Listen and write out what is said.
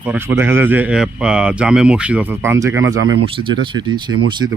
অনেক সময় দেখা যায় যে জামে মসজিদ, অর্থাৎ পাঞ্জেগানা জামে মসজিদ যেটা, সেটি সেই মসজিদ।